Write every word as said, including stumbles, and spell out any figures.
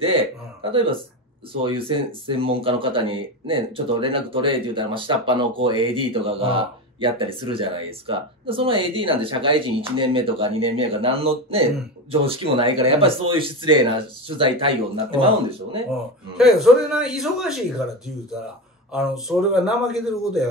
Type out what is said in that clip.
て、うん、例えばそういう専門家の方にね、ちょっと連絡取れって言ったら、まあ、下っ端のこうエーディーとかがやったりするじゃないですか。そのエーディーなんて社会人いちねんめとかにねんめが何のね、うん、常識もないから、やっぱりそういう失礼な取材対応になってまうんでしょうね。うん。うん、だけどそれな、忙しいからって言うたら、あの、それが怠けてることや。